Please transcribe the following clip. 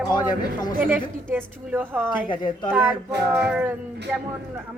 পাওয়া যাবে সমস্ত কিছু? LFT টেস্টগুলো হয়। ঠিক আছে, তাহলে, তারপর যেমন।